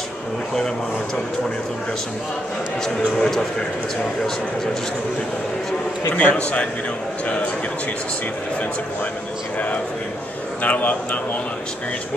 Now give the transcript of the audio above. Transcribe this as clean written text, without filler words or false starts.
When we play them on October 20th, I'm guessing it's going to be a really tough game. That's what I'm guessing because I just know the people. From the outside, we don't get a chance to see the defensive linemen that you have. I mean, not a lot, not long on experience.